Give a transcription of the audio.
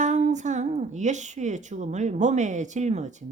항상 예수의 죽음을 몸에 짊어짐.